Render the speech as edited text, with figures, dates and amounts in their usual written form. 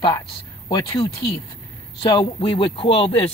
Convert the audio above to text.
Spots or two teeth. So we would call this